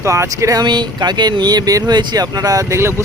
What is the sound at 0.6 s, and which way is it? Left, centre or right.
Speech, right.